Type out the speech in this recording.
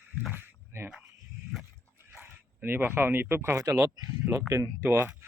เนี่ย อันนี้พอเข้านี้ปุ๊บเขาก็จะลดเป็นตัว